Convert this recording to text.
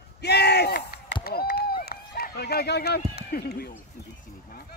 Yes! Oh. Go, go, go, go! We all convinced him he'd mark.